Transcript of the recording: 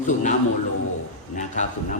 สุนโมโลนะครับสุน